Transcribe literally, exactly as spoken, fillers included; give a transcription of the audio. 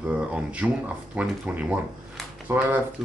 The, on June of twenty twenty-one. So I have to.